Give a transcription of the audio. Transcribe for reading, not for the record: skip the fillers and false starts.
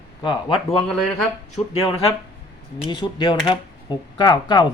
ก็วัดดวงกันเลยนะครับ ชุดเดียวนะครับ มีชุดเดียวนะครับ 6996